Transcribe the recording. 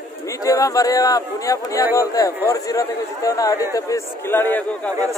ᱢᱤᱫᱴᱮᱡ ᱵᱟᱝ ᱵᱟᱨᱭᱟ ᱵᱟᱝ, ᱯᱩᱱᱭᱟ ᱯᱩᱱᱭᱟ ᱜᱳᱞ ᱛᱮ 4-0 ᱛᱮᱠᱚ ᱡᱤᱛᱟᱹᱣ ᱮᱱᱟ᱾ ᱟᱹᱰᱤ ᱛᱟᱹᱯᱤᱥ ᱠᱷᱤᱞᱟᱲᱤ ᱟᱹᱜᱩ ᱠᱟᱜ᱾